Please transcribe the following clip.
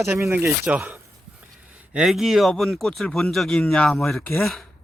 재밌는 게 있죠. 애기 업은 꽃을 본 적이 있냐, 뭐 이렇게.